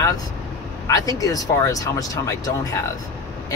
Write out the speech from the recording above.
I think as far as how much time I don't have.